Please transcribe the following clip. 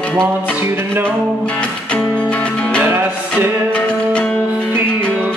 Wants you to know that I still feel.